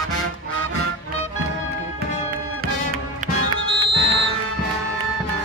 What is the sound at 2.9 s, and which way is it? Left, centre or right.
Music, right.